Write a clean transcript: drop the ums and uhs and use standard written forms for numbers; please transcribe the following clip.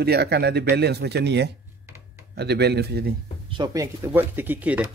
Dia akan ada balance macam ni. Ada balance macam ni. So apa yang kita buat, kita kikir dia.